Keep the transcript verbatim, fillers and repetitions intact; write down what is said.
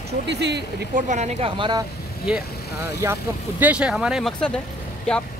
छोटी सी रिपोर्ट बनाने का हमारा ये ये आपका उद्देश्य है, हमारा ये मकसद है कि आप।